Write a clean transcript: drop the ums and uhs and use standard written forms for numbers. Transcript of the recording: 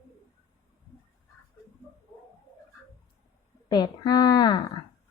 85